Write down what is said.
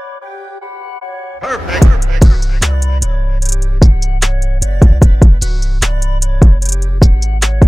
Perfect.